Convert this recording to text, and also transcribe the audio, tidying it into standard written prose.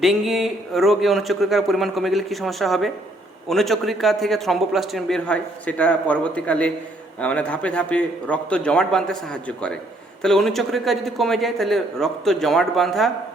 Dengue রোগে অনুচক্রিকার পরিমাণ কমে গেলে কী সমস্যা হবে? অনুচক্রিকা থেকে থ্রম্বোপ্লাস্টিন বের হয়, সেটা পরবর্তীকালে মানে ধাপে ধাপে রক্ত জমাট বাঁধতে সাহায্য করে। তাহলে অনুচক্রিকা যদি কমে যায় তাহলে রক্ত জমাট বাঁধা